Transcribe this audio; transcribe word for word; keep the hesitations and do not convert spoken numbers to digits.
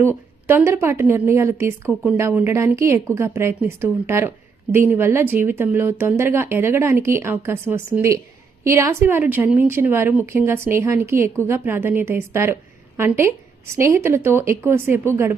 తొందరపాటు నిర్ణయాలు తీసుకోకుండా ఉండడానికి ఎక్కువగా ప్రయత్నిస్తూ ఉంటారు. దీనివల్ల జీవితంలో తొందరగా ఎదగడానికి అవకాశం వస్తుంది. ఈ రాశి వారు జన్మించిన వారు ముఖ్యంగా స్నేహానికి ఎక్కువగా ప్రాధాన్యత ఇస్తారు. అంటే స్నేహితులతో ఎక్కువసేపు గడుపు.